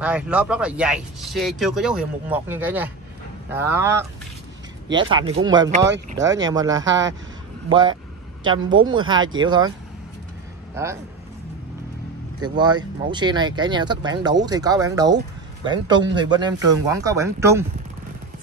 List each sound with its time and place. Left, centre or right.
0.0 s speech: centre
5.9 s speech: right
6.4 s speech: centre
6.8 s speech: right
7.7 s speech: centre
12.4 s speech: centre